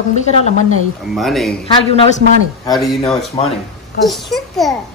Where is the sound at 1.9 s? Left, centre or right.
Centre.